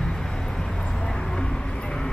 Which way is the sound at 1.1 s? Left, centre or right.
Centre.